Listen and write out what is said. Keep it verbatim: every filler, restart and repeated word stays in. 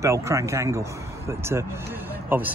Bell crank angle, but uh, obviously.